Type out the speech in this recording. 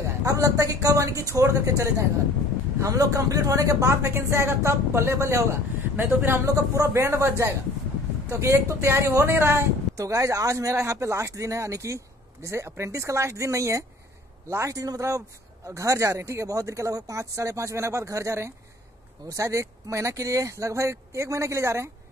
अब लगता है कि कब यानी कि छोड़ करके चले जाएगा। हम लोग कंप्लीट होने के बाद वैकेंसी आएगा तब बल्ले बल्ले होगा, नहीं तो फिर हम लोग का पूरा बैंड बज जाएगा, क्योंकि एक तो तैयारी हो नहीं रहा है। तो गाइज आज मेरा यहाँ पे लास्ट दिन है, यानी कि जैसे अप्रेंटिस का लास्ट दिन नहीं है, लास्ट दिन मतलब घर जा रहे हैं, ठीक है। बहुत दिन के लगभग 5 साढ़े 5 महीने बाद घर जा रहे हैं, और शायद एक महीना के लिए, लगभग एक महीने के लिए जा रहे हैं।